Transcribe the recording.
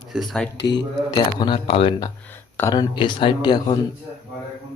সে সাইটটিতে এখন আর পাবেন না, কারণ এই সাইটটি এখন।